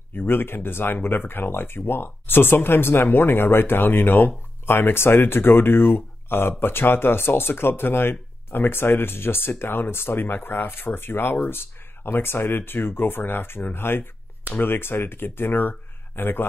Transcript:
You really can design whatever kind of life you want. So sometimes in that morning, I write down, you know, I'm excited to go do a bachata salsa club tonight. I'm excited to just sit down and study my craft for a few hours. I'm excited to go for an afternoon hike. I'm really excited to get dinner and a glass.